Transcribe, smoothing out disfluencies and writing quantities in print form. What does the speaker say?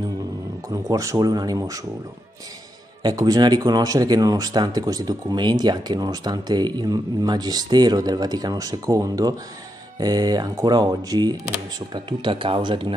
Con un cuor solo e un animo solo. Ecco, bisogna riconoscere che nonostante questi documenti, anche nonostante il magistero del Vaticano II, ancora oggi, soprattutto a causa di una